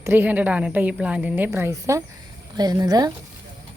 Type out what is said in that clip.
300 ആണ് കേട്ടോ ഈ പ്ലാന്റിന്റെ പ്രൈസ് വരുന്നത്.